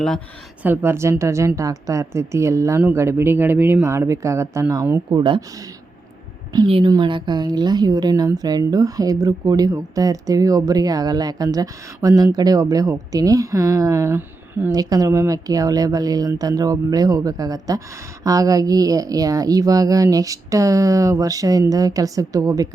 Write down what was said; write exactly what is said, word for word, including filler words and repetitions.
ಸ್ವಲ್ಪ urgent urgent ಆಗ್ತಾ ಇರ್ತೈತಿ. ಎಲ್ಲನೂ ಗಡಿಬಿಡಿ ಗಡಿಬಿಡಿ ಮಾಡಬೇಕಾಗತ್ತೆ ನಾವು ಕೂಡ. ಏನೂ ಮಾಡೋಕ್ಕಾಗಂಗಿಲ್ಲ. ಇವರೇ ನಮ್ಮ ಫ್ರೆಂಡು, ಇಬ್ಬರು ಕೂಡಿ ಹೋಗ್ತಾ ಇರ್ತೀವಿ. ಒಬ್ಬರಿಗೆ ಆಗಲ್ಲ, ಯಾಕಂದ್ರೆ ಒಂದೊಂದು ಕಡೆ ಒಬ್ಬಳೇ ಹೋಗ್ತೀನಿ. ಯಾಕಂದ್ರೆ ಒಮ್ಮೊಮ್ಮೆ ಅಕ್ಕಿ ಅವೈಲೇಬಲ್ ಇಲ್ಲ ಅಂತಂದ್ರೆ ಒಬ್ಬಳೇ ಹೋಗ್ಬೇಕಾಗತ್ತೆ. ಹಾಗಾಗಿ ಇವಾಗ ನೆಕ್ಸ್ಟ್ ವರ್ಷದಿಂದ ಕೆಲ್ಸಕ್ಕೆ ತೊಗೋಬೇಕು.